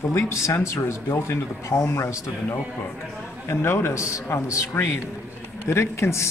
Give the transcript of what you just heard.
The Leap sensor is built into the palm rest of the notebook, and notice on the screen that it can